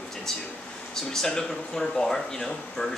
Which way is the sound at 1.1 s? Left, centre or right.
Centre.